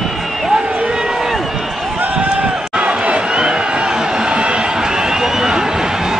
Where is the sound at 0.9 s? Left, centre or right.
Centre.